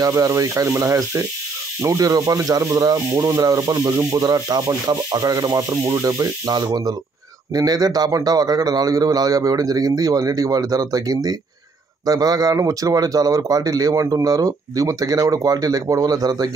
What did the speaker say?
50, 60 కాయలు మినహాయిస్తే 120 రూపాయల నుంచి ఆరంభ ధర, 350 రూపాయలు ముగింపు ధర. Top and top అక్కడక్కడ మాత్రం 370, 400. నిన్నైతే top and top అక్కడక్కడ 420, 450 ఇవ్వడం జరిగింది. ఇవాళ నేటికి వాళ్ళ ధర తగ్గింది. దాని ప్రధాన కారణం వచ్చిన వాళ్ళు చాలా వరకు క్వాలిటీ లేవంటున్నారు. దిగుమతి తగ్గినా కూడా క్వాలిటీ లేకపోవడం వల్ల ధర తగ్గింది.